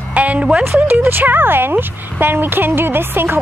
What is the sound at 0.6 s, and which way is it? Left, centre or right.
Speech, right.